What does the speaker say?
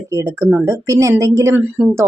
എടുക്കുന്നുണ്ട്. പിന്നെ എന്തെങ്കിലും.